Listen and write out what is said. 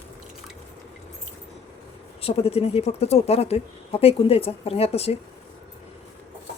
अशा पद्धतीने हे फक्त चौथा राहतोय, हा फेकून द्यायचा, कारण हे तसे.